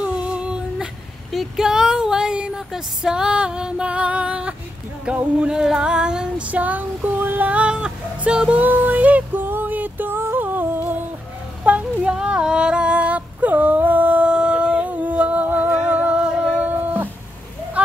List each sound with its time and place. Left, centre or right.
0.0 s female singing: right
1.3 s a sound: centre
2.7 s female singing: centre
5.5 s female singing: centre; by 7.4 s right
7.4 s female singing: right
8.5 s music: right
9.4 s a sound: right
10.1 s music: right
10.4 s music: right
11.7 s music: right
12.0 s a sound: centre; by 17.1 s right
17.8 s a sound: right